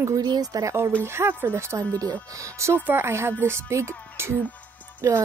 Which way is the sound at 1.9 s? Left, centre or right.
Right.